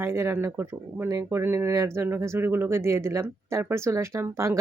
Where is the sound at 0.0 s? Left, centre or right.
Right.